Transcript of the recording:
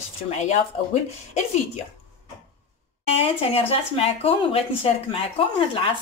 شفتوا معايا في أول الفيديو. ثاني رجعت معكم وبغيت نشارك معكم هاد العصير.